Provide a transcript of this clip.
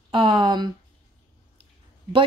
But